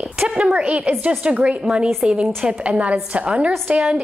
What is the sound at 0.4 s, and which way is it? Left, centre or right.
A woman's voice, right.